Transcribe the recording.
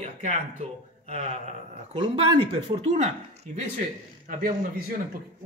Accanto a Colombani, per fortuna, invece abbiamo una visione un